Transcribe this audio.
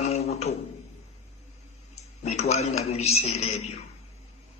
N'obuto be twali nabo ebiseera ebyo.